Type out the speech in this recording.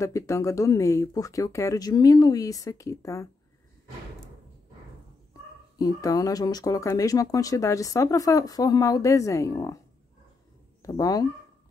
Pitanga do meio, porque eu quero diminuir isso aqui, tá? Então, nós vamos colocar a mesma quantidade só pra formar o desenho, ó. Tá bom?